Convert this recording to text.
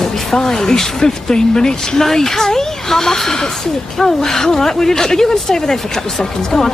It'll be fine. He's 15 minutes late. Okay. Mum, I feel a bit sick. Oh, all right. Well, look, you can stay over there for a couple of seconds. Go on.